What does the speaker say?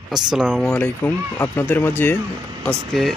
আসসালামু আলাইকুম। আপনাদের মাঝে আজকে